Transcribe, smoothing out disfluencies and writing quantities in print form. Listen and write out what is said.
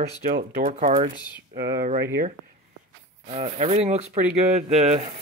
Still door cards right here. Everything looks pretty good. The